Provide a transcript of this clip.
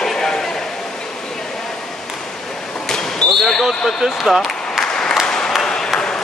Well, there goes Batista.